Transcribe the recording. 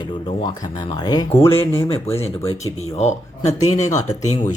လို့လုံးဝခန့်မှန်းပါတယ်။ဂိုးလဲနည်းမဲ့ပွဲစဉ်တစ်ပွဲဖြစ်ပြီးတော့နှစ်သင်းထဲကတစ်သင်းကို